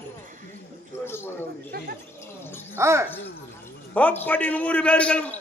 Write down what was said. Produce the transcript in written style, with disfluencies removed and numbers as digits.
அப்படி 100 பேர்கள்.